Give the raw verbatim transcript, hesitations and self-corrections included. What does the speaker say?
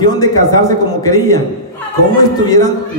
De casarse como querían, cómo estuvieran.